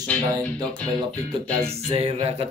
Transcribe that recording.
უნდა ენდო ყველა ფიქრ რაღაც.